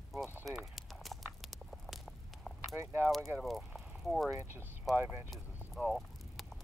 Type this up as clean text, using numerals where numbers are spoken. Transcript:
We'll see. Right now we got about 4 inches, 5 inches of snow.